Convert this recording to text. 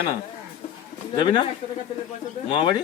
না যাবি না মামা বাড়ি?